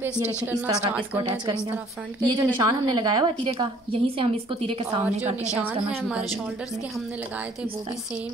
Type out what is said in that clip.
ये देखें, इस तरह करके इसको अटैच करेंगे। ये जो निशान हमने लगाया हुआ है तीरे का, यहीं से हम इसको तीरे के सामने करके अटैच करना शुरू हमारे शोल्डर्स के हमने लगाए थे वो भी सेम।